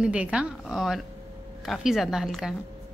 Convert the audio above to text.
नहीं देखा और काफ़ी ज़्यादा हल्का है।